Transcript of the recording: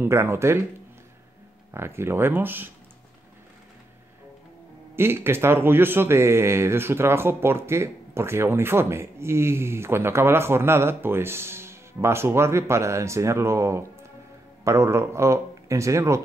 Gran hotel, aquí lo vemos, y que está orgulloso de su trabajo porque lleva uniforme, y cuando acaba la jornada, pues va a su barrio para enseñarlo